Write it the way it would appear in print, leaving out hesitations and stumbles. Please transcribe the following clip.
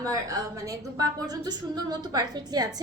আমার মানে একদম পা পর্যন্ত সুন্দর মতো পারফেক্টলি আছে।